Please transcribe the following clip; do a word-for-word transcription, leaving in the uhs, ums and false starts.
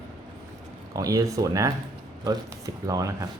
ของ อีซูซุนะ รถสิบล้อนะครับ